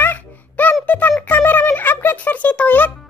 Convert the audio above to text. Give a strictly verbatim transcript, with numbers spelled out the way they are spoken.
Dan Titan Kameramen upgrade versi toilet.